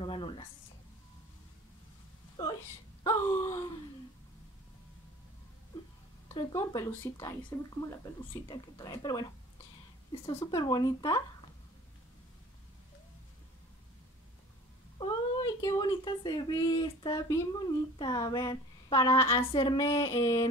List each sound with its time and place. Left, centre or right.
0.0 s a sound: centre
3.0 s wail: centre
6.2 s speech: centre
15.0 s speech: centre